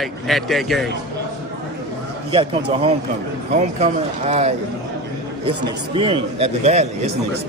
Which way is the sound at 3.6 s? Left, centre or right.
Centre.